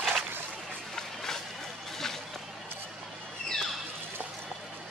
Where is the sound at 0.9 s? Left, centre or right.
Centre.